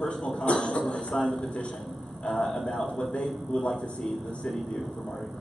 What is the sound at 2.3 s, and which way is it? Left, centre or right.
Speech, left.